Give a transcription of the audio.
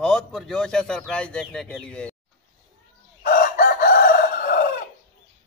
बहुत पुरजोश है सरप्राइज देखने के लिए।